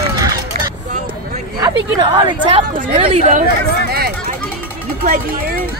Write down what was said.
I be getting all the tackles, really, though. You play DN?